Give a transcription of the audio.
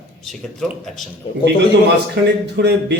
সেক্ষেত্রেও অ্যাকশন নেব। বিগত মাসখানেক ধরে।